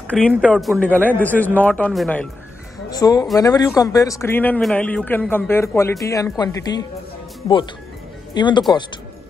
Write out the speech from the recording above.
Screen पे output निकाला है, this is not on vinyl. So whenever you compare screen and vinyl, you can compare quality and quantity both, even the cost.